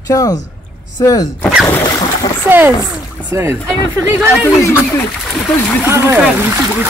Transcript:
15, 16. 16. 16. Ah, il me fait rigoler. Attendez, je vais essayer de refaire, je vais essayer de refaire.